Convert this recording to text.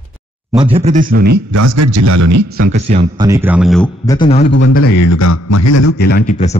మధ్యప్రదేశ్లోని రాజ్గఢ్ జిల్లాలోని సంకస్యాం అనే గ్రామంలో గత 400 ఏళ్లుగా మహిళలు ఎలాంటి ప్రసవ